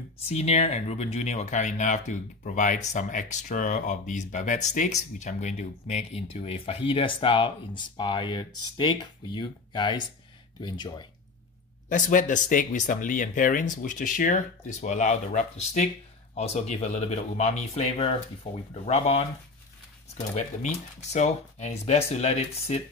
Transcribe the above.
Senior and Ruben Jr. were kind enough to provide some extra of these bavette steaks, which I'm going to make into a fajita style inspired steak for you guys to enjoy. Let's wet the steak with some Lea and Perrins Worcestershire. This will allow the rub to stick. Also give a little bit of umami flavor before we put the rub on. It's going to wet the meat, so, and it's best to let it sit.